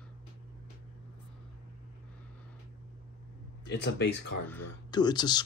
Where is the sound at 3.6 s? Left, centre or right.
Left.